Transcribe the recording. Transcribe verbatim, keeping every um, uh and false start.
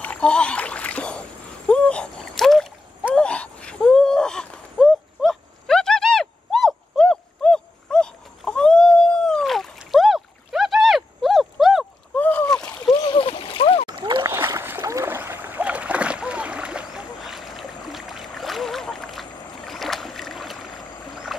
Oh. Oh. Oh. Oh. Oh. Oh. Oh.